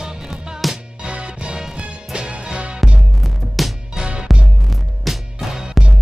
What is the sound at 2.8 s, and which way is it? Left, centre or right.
Music, centre.